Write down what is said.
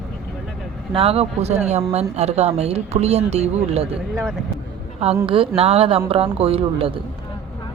நாகபூசணி அம்மன் அருகாமையில் புளியந்தீவு உள்ளது. அங்கு நாகதம்பிரான் கோயில் உள்ளது.